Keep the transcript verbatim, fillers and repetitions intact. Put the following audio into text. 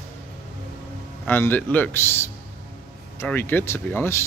And it looks very good, to be honest.